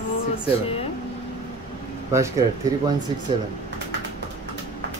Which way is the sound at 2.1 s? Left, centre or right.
Centre.